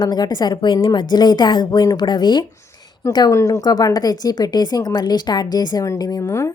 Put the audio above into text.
ఉంది కాబట్టి సరిపోయింది. మధ్యలో అయితే ఆగిపోయినప్పుడు అవి ఇంకా ఇంకో బండ తెచ్చి పెట్టేసి ఇంకా మళ్ళీ స్టార్ట్ చేసామండి మేము.